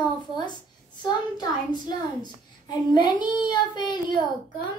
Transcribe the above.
Of us sometimes learns, and many a failure comes.